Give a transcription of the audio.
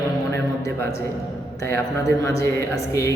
আমার মনের মধ্যে বাজে। তাই আপনাদের মাঝে আজকে এই।